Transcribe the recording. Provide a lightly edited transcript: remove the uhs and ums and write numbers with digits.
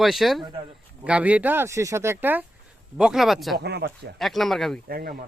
বয়সের গাভী এটা, আর সেই সাথে একটা বকনা বাচ্চা। বকনা বাচ্চা। এক নাম্বার গাভী। এক নাম্বার।